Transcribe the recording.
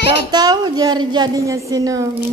Tak tahu hari jadinya sini.